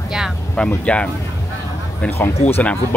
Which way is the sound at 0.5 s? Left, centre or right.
Centre.